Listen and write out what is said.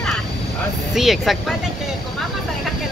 Sí, exacto. Después de que comamos a dejar que